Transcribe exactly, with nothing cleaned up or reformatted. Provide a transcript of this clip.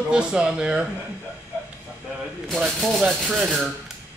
Put this on there. When I pull that trigger,